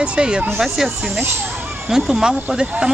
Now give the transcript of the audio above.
Ser, não vai ser assim, né? Muito mal para poder ficar.